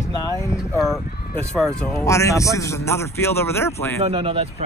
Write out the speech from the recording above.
9 or as far as the whole. Oh, I didn't even see there's another field over there playing. No, that's.